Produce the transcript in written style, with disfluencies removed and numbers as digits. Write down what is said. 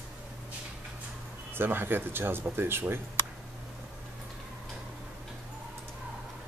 زي ما حكيت الجهاز بطيء شوي.